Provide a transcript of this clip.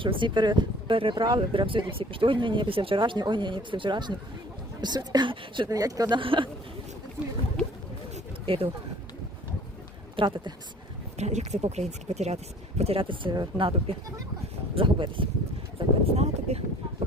Що всі перебрали, прям сьогодні всі пишуть: "Ой, ні, ні, після вчорашнього, ой, ні, ні, після вчорашнього". Що я тільки одна. Іду. Втратити. Як це по-українськи потерятись? Потерятись в натовпі. Загубитись. Загубитись в натовпі.